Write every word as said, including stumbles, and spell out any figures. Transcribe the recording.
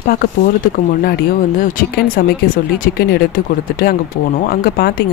பார்க்க போகிறதுக்கு முன்னாடியே வந்து சிக்கன் சமைக்க சொல்லி சிக்கன் எடுத்து கொடுத்துட்டு அங்கே போனோம். அங்கே பார்த்தீங்க.